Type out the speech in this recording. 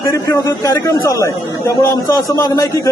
गरीब ठेवण्याचा कार्यक्रम चाललाय. त्यामुळे आमचं असं मागणं आहे की.